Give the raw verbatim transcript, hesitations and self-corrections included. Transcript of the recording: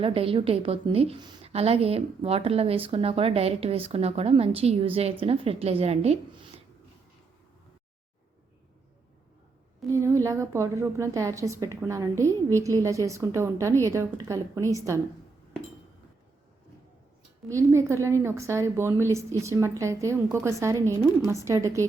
Dilute అయిపోతుంది. అలాగే వాటర్లో వేసుకున్నా కూడా, డైరెక్ట్ వేసుకున్నా కూడా మంచి యూజ్ అవుతున్న ఫెర్టిలైజర్ అండి. నేను ఇలాగ పౌడర్ రూపంలో తయారు చేసి పెట్టుకున్నానండి. వీక్లీ ఇలా చేసుకుంటూ ఉంటాను, ఏదో ఒకటి కలుపుకొని ఇస్తాను. మీల్ మేకర్లో నేను ఒకసారి బోన్ మీల్ ఇచ్చినట్లయితే ఇంకొకసారి నేను మస్టర్డ్ కేక్.